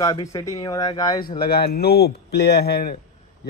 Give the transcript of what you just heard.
अभी सेट ही नहीं हो रहा है गाइस, लगा है नूब प्लेयर है।